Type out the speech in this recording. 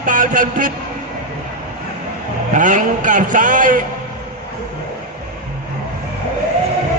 บางชันทิศ ทางกลับซ้าย